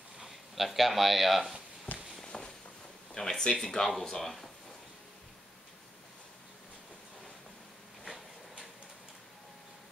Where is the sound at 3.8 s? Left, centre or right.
Centre.